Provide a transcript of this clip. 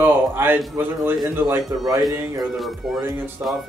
I wasn't really into like the writing or the reporting and stuff.